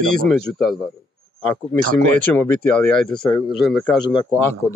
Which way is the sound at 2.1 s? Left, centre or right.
Centre.